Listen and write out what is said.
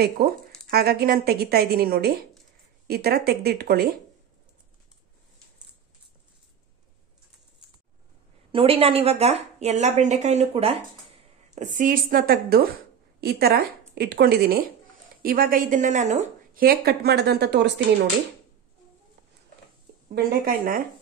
ಬೇಕು, ಹಾಗಾಗಿ ನಾನು ತೆಗಿತಾ ಇದ್ದೀನಿ ನೋಡಿ. ಈ ಥರ ತೆಗೆದಿಟ್ಕೊಳ್ಳಿ. ನೋಡಿ, ನಾನಿವಾಗ ಎಲ್ಲ ಬೆಂಡೆಕಾಯಿನೂ ಕೂಡ ಸೀಡ್ಸ್ನ ತೆಗೆದು ಈ ಥರ ಇಟ್ಕೊಂಡಿದ್ದೀನಿ. ಇವಾಗ ಇದನ್ನು ನಾನು ಹೇಗೆ ಕಟ್ ಮಾಡೋದು ಅಂತ ತೋರಿಸ್ತೀನಿ ನೋಡಿ. ಬೆಂಡೆಕಾಯಿನ.